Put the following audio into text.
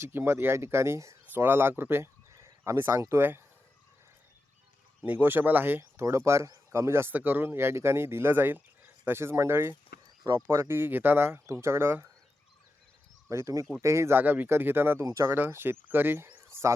ची किंमत या ठिकाणी 16 लाख रुपये आम्ही सांगतो आहे. निगोशिएबल आहे, थोडंफार कमी जास्त करून या ठिकाणी दिलं जाईल. तसेच मंडळी, प्रॉपर्टी घेताना तुमच्याकडं, म्हणजे तुम्ही कुठेही जागा विकत घेताना तुमच्याकडं शेतकरी.